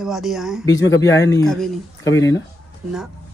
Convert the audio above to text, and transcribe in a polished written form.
बाद ही आए। बीच में कभी आए नहीं है? कभी नहीं। कभी नहीं ना? ना।